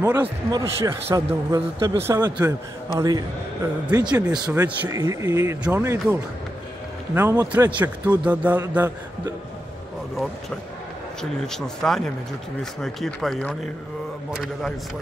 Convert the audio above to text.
Moraš, ja sad ne mogu da tebe savetujem, ali viđeni su već i Johnny i Dule. Nemamo trećeg tu da. Pa dobro, činjenično stanje, međutim mi smo ekipa i oni moraju da daju svoj.